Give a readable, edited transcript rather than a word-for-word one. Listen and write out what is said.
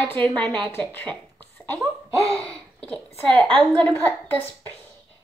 I do my magic tricks, okay? Okay, so I'm going to put this.